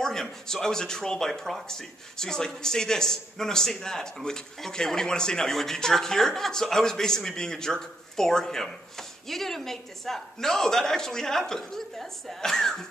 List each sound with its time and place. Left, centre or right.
0.0 s speech: centre